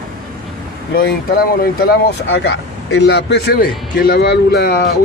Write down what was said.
Lo instalamos acá, en la PCB, que es la válvula.